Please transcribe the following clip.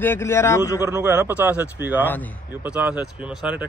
देख लिया। यो जो करने को है ना 50 HP का, हाँ जी। यो 50 HP में सारे।